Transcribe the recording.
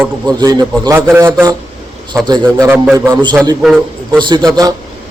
ઉપર જઈને પગલાં કર્યા હતા. સાથે ગંગારામભાઈ ભાનુશાલી પણ ઉપસ્થિત હતા.